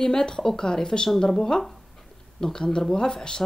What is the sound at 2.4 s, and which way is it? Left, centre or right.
Speech, left.